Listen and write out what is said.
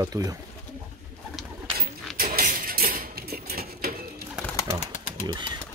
Latują. O, już.